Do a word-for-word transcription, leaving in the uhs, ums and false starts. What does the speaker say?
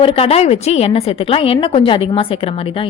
ஒரு கடாய் வச்சு எண்ணெய் சேர்த்துக்கலாம். எண்ணெய் கொஞ்சம் அதிகமாக சேர்க்குற மாதிரி தான்.